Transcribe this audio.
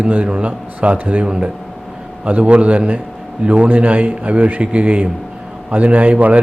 ന്നതിനുള്ള സാധ്യതയുണ്ട്. അതുപോലെ തന്നെ ലോണിനായി അപേക്ഷിക്കുകയും അതിനായി വളരെ.